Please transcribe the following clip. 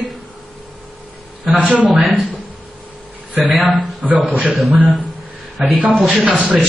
În acel moment, femeia avea o poșetă în mână, a ridicat poșeta spre